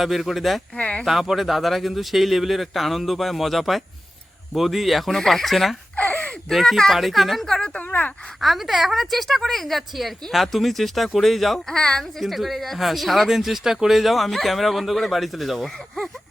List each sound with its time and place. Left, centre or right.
0.0 s speech: centre
0.8 s speech: left
1.0 s speech: centre
6.0 s gasp: left
6.5 s speech: centre
7.7 s speech: left
8.4 s speech: centre
12.2 s speech: centre